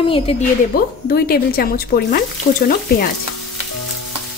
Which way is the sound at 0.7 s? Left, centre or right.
Centre.